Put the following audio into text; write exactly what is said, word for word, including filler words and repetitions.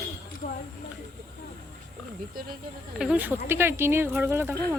একদম সত্যিকার টিনের ঘরগুলো দেখো।